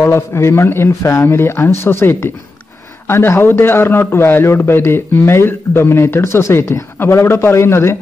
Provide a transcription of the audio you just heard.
Of women in family and society and how they are not valued by the male dominated society. അപ്പോൾ അവിടെ പറയുന്നത്,